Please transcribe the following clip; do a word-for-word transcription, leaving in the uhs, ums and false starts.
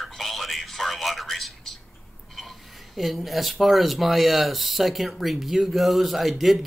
Quality for a lot of reasons. And as far as my uh, second review goes, I did